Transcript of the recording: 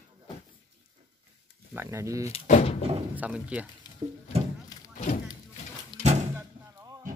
Mảnh này đi sang bên kia.